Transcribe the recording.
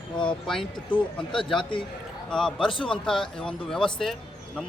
.2 ಅಂತ ಜಾತಿ ಬರೆಸುವಂಥ ಒಂದು ವ್ಯವಸ್ಥೆ ನಮ್ಮ.